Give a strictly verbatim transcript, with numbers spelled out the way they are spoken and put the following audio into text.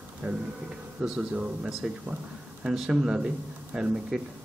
I will make it. This is your message one, and similarly I will make it.